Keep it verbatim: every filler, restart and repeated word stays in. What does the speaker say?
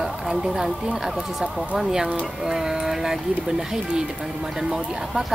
Ranting-ranting atau sisa pohon yang eh, lagi dibenahi di depan rumah dan mau diapakan.